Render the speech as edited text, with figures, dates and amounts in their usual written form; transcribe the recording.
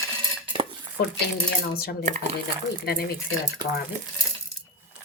పొట్టు ఏం చేయని అవసరం లేదు పల్లీలకు, ఇట్లానే మిక్సీ పట్టుకోవాలి.